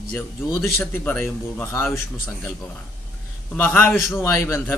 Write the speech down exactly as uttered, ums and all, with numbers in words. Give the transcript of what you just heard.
ജ്യോതിഷത്തിൽ പറയുമ്പോൾ മഹാവിഷ്ണു സങ്കല്പമാണ്. മഹാവിഷ്ണുവുമായി ബന്ധ.